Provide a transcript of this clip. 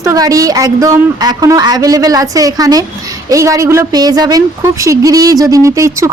গাড়ি একদম এখনও অ্যাভেলেবেল আছে এখানে। এই গাড়িগুলো পেয়ে যাবেন খুব শিগগিরই যদি নিতে ইচ্ছুক।